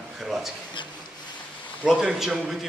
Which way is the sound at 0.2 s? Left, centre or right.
Centre.